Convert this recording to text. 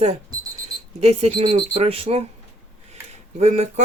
Все, 10 минут пройшло. Вимикаю.